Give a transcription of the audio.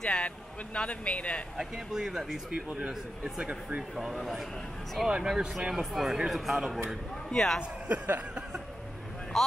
Dead. Would not have made it. I can't believe that these people just, it's like a free for all. They're like, oh, I've never swam before. Here's a paddleboard. Yeah.